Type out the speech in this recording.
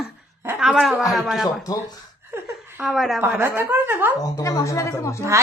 হ্যাঁ, আবার আবার আবার আবার আবার আবার আবার করে না বল। মশলা দেখো, মশলা।